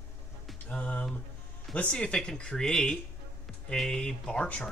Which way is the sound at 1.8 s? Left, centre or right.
Centre.